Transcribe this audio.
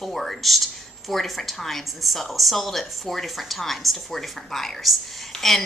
Forged 4 different times and sold it 4 different times to 4 different buyers. And